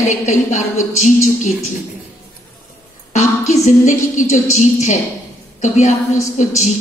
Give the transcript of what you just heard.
कई बार वो जी चुकी थी। आपकी जिंदगी की जो जीत है, कभी आपने उसको जी।